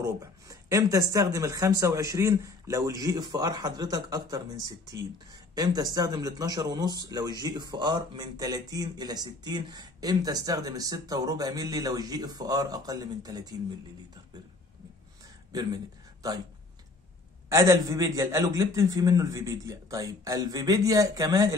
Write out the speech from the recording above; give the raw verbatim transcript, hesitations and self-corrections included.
وربع. إمتى استخدم ال خمسة وعشرين؟ لو ال GFR حضرتك أكتر من ستين. إمتى استخدم ال اتناشر ونص؟ لو ال GFR من تلاتين إلى ستين. إمتى استخدم ال ستة وربع مللي؟ لو ال GFR أقل من تلاتين مللي لتر per per minute. طيب ادى ال Vipidia، ال alogliptin في منه ال Vipidia. طيب ال Vipidia كمان.